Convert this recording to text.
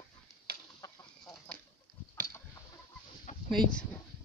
Niet.